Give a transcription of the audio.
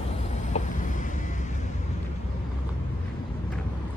(no speech)